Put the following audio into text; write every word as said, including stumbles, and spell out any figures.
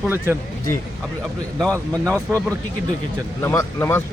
পড়েছেন? জি। আপনি আপনি নামাজ মানে নামাজ পড়ার পর কি কি দেখেছেন? নামাজ নামাজ।